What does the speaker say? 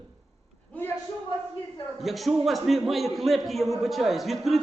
Ну, якщо у вас є ці розрахунки, Якщо у вас немає клепки, я вибачаюсь, відкрити.